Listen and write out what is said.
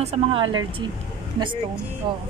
Sa mga allergy na stone. Oo.